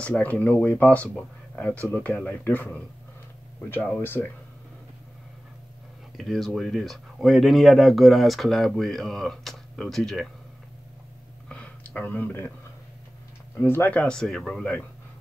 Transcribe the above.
Slack in no way possible. I have to look at life differently, which I always say. It is what it is. Oh yeah, then he had that good ass collab with Lil Tjay. I remember that. And it's like I say, bro, like,